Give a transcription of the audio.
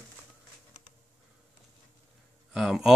All